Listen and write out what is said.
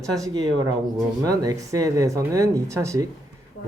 차식이에요? 라고 물어보면 x에 대해서는 2차식,